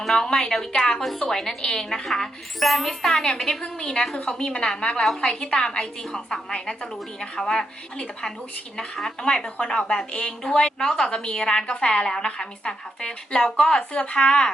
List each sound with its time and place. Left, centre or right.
0.0 s a woman's voice: centre